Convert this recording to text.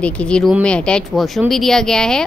देखिए जी, रूम में attach washroom भी दिया गया है।